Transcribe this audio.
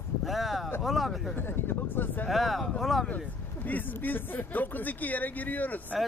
He, olabilir. Yoksa sen He, olabilir. Biz 9-2 yere giriyoruz.